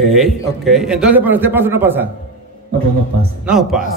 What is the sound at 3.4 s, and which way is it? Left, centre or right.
Speech, centre.